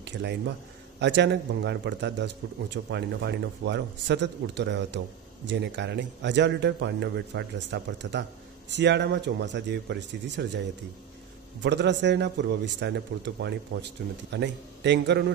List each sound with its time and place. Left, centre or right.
0.0 s a man's voice: right
11.6 s a man's voice: right